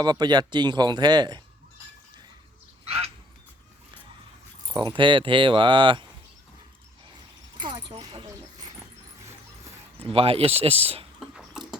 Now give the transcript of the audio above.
ว่าประหยัดจริงของแท้ ของแท้เทวะ พ่อชกอะไรเนี่ย YSS.